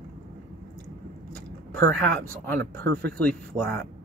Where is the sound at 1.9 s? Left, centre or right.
Centre.